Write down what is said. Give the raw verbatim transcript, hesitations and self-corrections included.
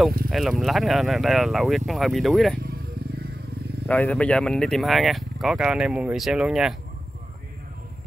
Đây lùm lá đây là lậu cũng hơi bị đuối đây. Rồi thì bây giờ mình đi tìm hang nha, có cho anh em mọi người xem luôn nha.